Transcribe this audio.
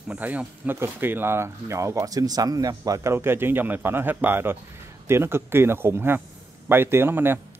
Mình thấy không, nó cực kỳ là nhỏ gọn xinh xắn anh em. Và karaoke trên dòng này phải nó hết bài rồi, tiếng nó cực kỳ là khủng ha, bay tiếng lắm anh em.